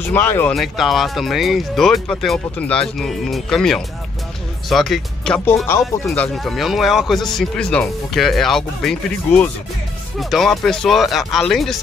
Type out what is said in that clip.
De maior, né, que tá lá também, doido pra ter uma oportunidade no caminhão. Só que a oportunidade no caminhão não é uma coisa simples não, porque é algo bem perigoso. Então a pessoa, além de